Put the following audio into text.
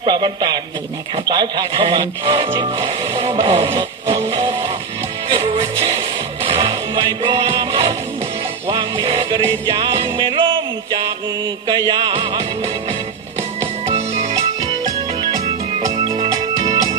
ป่าบ้านตาด นะคะ สายทางเข้ามา ไม่ปลามันวางมีกรีดยางไม่ล้มจากกระยาน